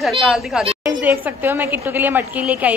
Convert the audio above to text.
घर का हाल दिखा दे। देख सकते हो मैं किट्टू के लिए मटकी लेके आई।